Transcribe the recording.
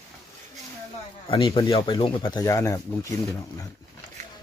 อันนี้เพิ่นเดียวไปลงไปพัทยานะครับลุงจินพี่น้องนะครับ